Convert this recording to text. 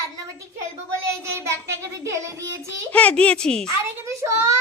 রান্নাবাটি খেলবো বলে এই যে এই ব্যাগটা এখানে ঢেলে দিয়েছি। হ্যাঁ, দিয়েছিস। আর এখানে সব।